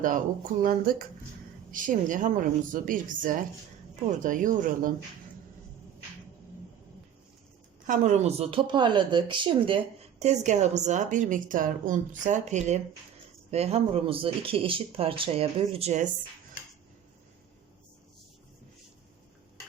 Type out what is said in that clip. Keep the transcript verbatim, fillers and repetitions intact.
Daha un kullandık. Şimdi hamurumuzu bir güzel burada yoğuralım. Hamurumuzu toparladık. Şimdi tezgahımıza bir miktar un serpelim ve hamurumuzu iki eşit parçaya böleceğiz.